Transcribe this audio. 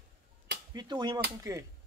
Pitu rima com o quê?